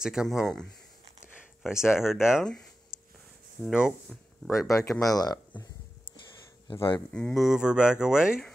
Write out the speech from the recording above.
To come home. If I sat her down, nope, right back in my lap. If I move her back away,